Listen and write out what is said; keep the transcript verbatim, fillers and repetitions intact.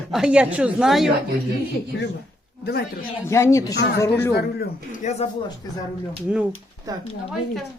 А я что знаю? Люба, давай трошки. Я нет, еще за А, ти ж за рулем. Рулем. Я забула, що ти за рулем. Ну, Так. Давайте.